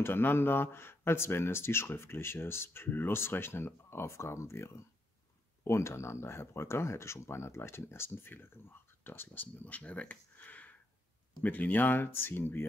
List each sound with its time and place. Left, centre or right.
0.0 s speech: left